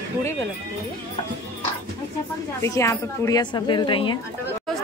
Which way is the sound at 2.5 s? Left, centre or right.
Centre.